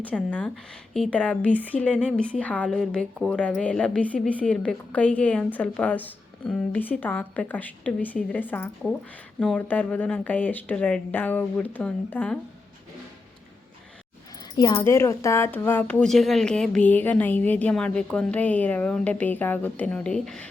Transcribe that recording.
ಚೆನ್ನ. ಈ ಥರ ಬಿಸಿಲೇ ಬಿಸಿ ಹಾಲು ಇರಬೇಕು, ರವೆ ಎಲ್ಲ ಬಿಸಿ ಬಿಸಿ ಇರಬೇಕು. ಕೈಗೆ ಒಂದು ಸ್ವಲ್ಪ ಬಿಸಿ ತಾಕಬೇಕು, ಅಷ್ಟು ಬಿಸಿ ಇದ್ದರೆ ಸಾಕು. ನೋಡ್ತಾ ಇರ್ಬೋದು ನನ್ನ ಕೈ ಎಷ್ಟು ರೆಡ್ ಆಗೋಗ್ಬಿಡ್ತು ಅಂತ. ಯಾವುದೇ ವ್ರತ ಅಥವಾ ಪೂಜೆಗಳಿಗೆ ಬೇಗ ನೈವೇದ್ಯ ಮಾಡಬೇಕು ಅಂದರೆ ಈ ರವೆ ಉಂಡೆ ಬೇಗ ಆಗುತ್ತೆ ನೋಡಿ.